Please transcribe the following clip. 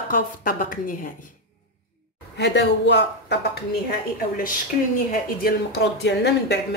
نتلاقاو في الطبق النهائي. هذا هو الطبق النهائي اولا الشكل النهائي ديال المقروط ديالنا من بعد ما.